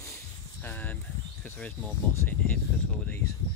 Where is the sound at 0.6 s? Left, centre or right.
Left.